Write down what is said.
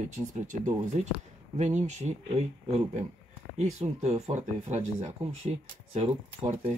15-20, venim și îi rupem. Ei sunt foarte fragezi acum și se rup foarte